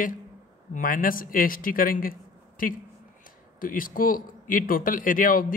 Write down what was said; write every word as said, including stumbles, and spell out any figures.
Minus A S T करेंगे, ठीक। तो इसको ये total area of the.